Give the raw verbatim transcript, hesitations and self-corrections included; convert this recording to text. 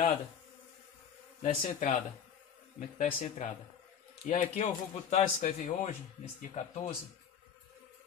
Nessa entrada. Como é que tá essa entrada? E aqui eu vou botar, escrever hoje, nesse dia quatorze.